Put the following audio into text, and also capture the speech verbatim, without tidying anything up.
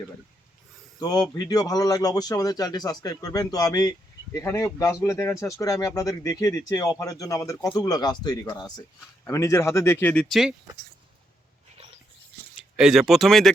পারি। তো ভিডিও ভালো লাগলে অবশ্যই আমাদের চ্যানেলটি সাবস্ক্রাইব করবেন। তো আমি এখানে গাছগুলো দেখান শেষ করে আমি আপনাদের দেখিয়ে দিচ্ছি এই অফারের জন্য আমাদের কতগুলো গাছ তৈরি করা আছে, আমি নিজের হাতে দেখিয়ে দিচ্ছি। এই যে প্রথমেই।